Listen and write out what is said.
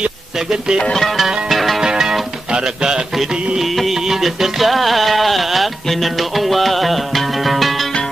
Sagate araga keliida sarsaakina lo'on waay.